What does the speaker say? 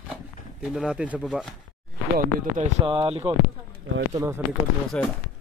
Tingnan natin sa baba. Yun, dito tayo sa likod. Ito na sa likod mga sir.